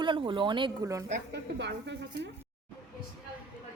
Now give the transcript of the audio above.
হলো, অনেকগুলো। একটা একটা 12টা থাকে না।